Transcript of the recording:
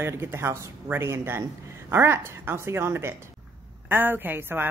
I got to get the house ready and done. All right, I'll see y'all in a bit. Okay, so I